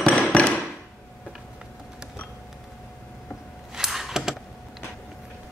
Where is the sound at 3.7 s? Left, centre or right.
Centre.